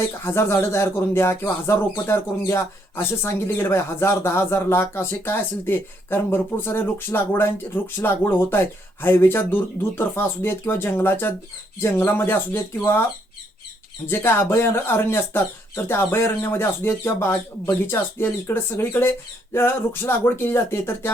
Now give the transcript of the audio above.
1000 झाडं तयार करून द्या किंवा 1000 रोपं तयार करून द्या असे सांगितले गेले पाहिजे. 1000, 10,000, लाख असे काय असेल ते, कारण भरपूर सारे वृक्ष लागवड होत आहेत. हायवेच्या दुतर्फा असू देत किंवा जंगलामध्ये असू देत किंवा जे काय अभयारण्य असतात तर त्या अभयारण्यामध्ये असू देत किंवा बाग बगीचा असतील, इकडे सगळीकडे वृक्ष लागवड केली जाते. तर त्या.